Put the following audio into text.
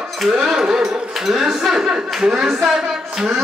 15、14、13、10。